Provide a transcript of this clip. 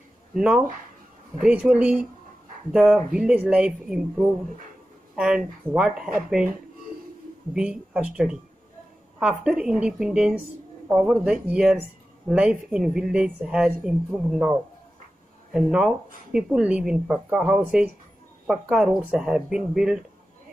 Now gradually the village life improved, and what happened we study. After independence, over the years, life in village has improved now. And now people live in pakka houses, pakka roads have been built.